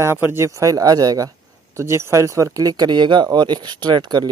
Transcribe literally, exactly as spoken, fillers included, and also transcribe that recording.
यहाँ पर zip file आ जाएगा, तो जिप फाइल्स पर क्लिक करिएगा और एक्सट्रैक्ट कर लीजिएगा।